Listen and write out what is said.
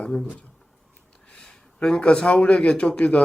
하는 거죠. 그러니까 사울에게 쫓기다.